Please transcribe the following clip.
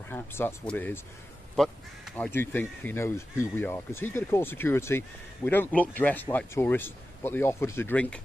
Perhaps that's what it is. But I do think he knows who we are, because he could have called security. We don't look dressed like tourists, but they offered us a drink.